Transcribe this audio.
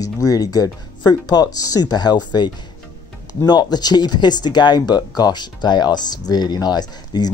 Really good fruit pots, super healthy. Not the cheapest again, but gosh, they are really nice. These